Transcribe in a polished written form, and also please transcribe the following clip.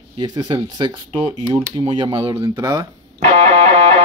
Y este es el sexto y último llamador de entrada.